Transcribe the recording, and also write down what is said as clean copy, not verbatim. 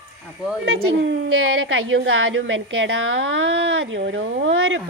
അപ്പോൾ ഉമ്മച്ചി ഇങ്ങനെ കയ്യും കാലും മെനക്കേടാതെ ഓരോരോ.